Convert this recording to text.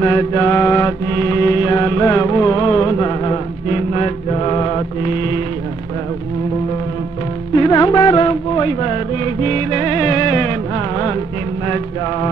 ஜாதி அல்லவோ நான் சின்ன ஜாதி அல்லவோ, சிதம்பரம் போய் வருகிறேன் நான் சின்ன.